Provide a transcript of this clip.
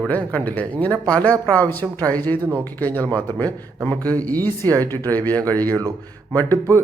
ഇവിടെ കണ്ടില്ലേ, ഇങ്ങനെ പല പ്രാവശ്യം ട്രൈ ചെയ്ത് നോക്കിക്കഴിഞ്ഞാൽ മാത്രമേ നമുക്ക് ഈസി ആയിട്ട് ഡ്രൈവ് ചെയ്യാൻ കഴിയുകയുള്ളൂ. മടുപ്പ്.